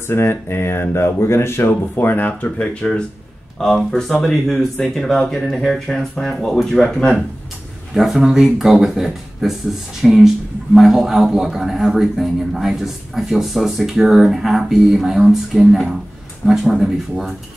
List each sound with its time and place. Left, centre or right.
0.1 s speech: left
1.7 s speech: left
2.6 s speech: centre
7.9 s speech: centre
16.4 s speech: centre